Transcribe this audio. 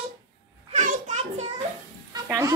Hai. Cản.